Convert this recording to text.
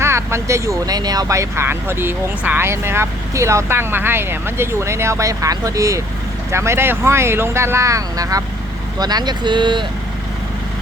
คาดมันจะอยู่ในแนวใบผานพอดีองศาเห็นไหมครับ ที่เราตั้งมาให้เนี่ยมันจะอยู่ในแนวใบผานพอดี จะไม่ได้ห้อยลงด้านล่างนะครับ ตัวนั้นก็คือ